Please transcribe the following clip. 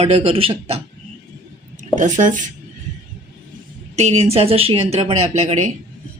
Order करू शकता. तसंच 3 इंचाचं श्रीयंत्र पण आहे आपल्याकडे.